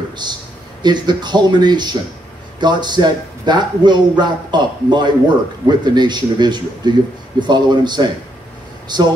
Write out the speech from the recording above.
Is the culmination. God said, that will wrap up my work with the nation of Israel. Do you follow what I'm saying? So